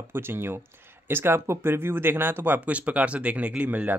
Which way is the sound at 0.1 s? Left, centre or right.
Right.